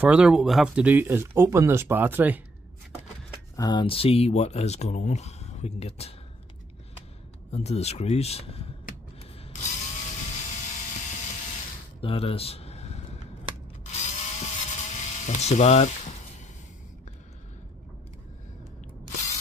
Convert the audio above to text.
Further, what we have to do is open this battery and see what is going on. We can get into the screws. That's the bad.